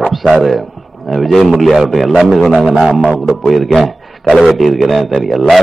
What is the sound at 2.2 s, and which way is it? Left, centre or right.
Speech, centre.